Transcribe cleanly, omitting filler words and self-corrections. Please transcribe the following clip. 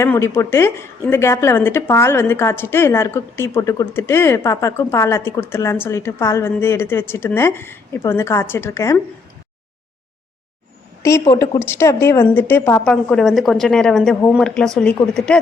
முடி போட்டு இந்த கேப்பில் வந்துட்டு பால் வந்து காய்ச்சிட்டு எல்லாருக்கும் டீ போட்டு கொடுத்துட்டு பாப்பாவுக்கும் பால் ஆற்றி கொடுத்துடலான்னு சொல்லிட்டு பால் வந்து எடுத்து வச்சுட்டு இருந்தேன். இப்போ வந்து காய்ச்சிட்ருக்கேன். டீ போட்டு குடிச்சிட்டு அப்படியே வந்துட்டு பாப்பாங்க கூட வந்து கொஞ்ச நேரம் வந்து ஹோம் ஒர்க்லாம் சொல்லி கொடுத்துட்டு.